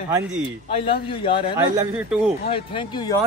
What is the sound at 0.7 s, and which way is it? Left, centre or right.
Speech, left.